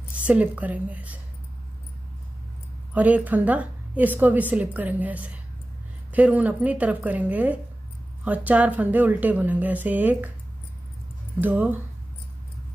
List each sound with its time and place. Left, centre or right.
0.1 s a woman's voice: centre
2.9 s a woman's voice: centre
11.4 s a woman's voice: centre